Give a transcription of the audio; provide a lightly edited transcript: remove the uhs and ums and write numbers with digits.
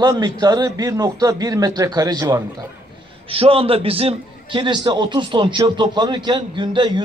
Alan miktarı 1.1 metrekare civarında. Şu anda bizim Kilis'te 30 ton çöp toplanırken günde